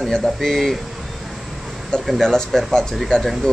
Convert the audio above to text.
Ya, tapi terkendala spare part, jadi kadang tuh.